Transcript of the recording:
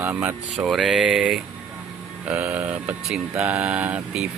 Selamat sore pecinta TV.